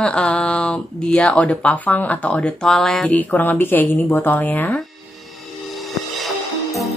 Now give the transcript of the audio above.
Dia eau de parfum atau eau de toilette. Jadi kurang lebih kayak gini botolnya.